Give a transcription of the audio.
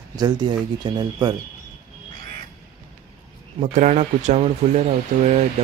जल्दी आएगी चैनल पर। मकराना कुचामन फुलेरा होते हुए।